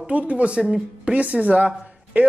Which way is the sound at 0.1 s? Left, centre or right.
Right.